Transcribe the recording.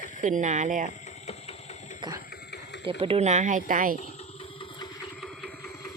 ขึ้นนาแล้ว ก็ เดี๋ยวไปดูนาไฮใต้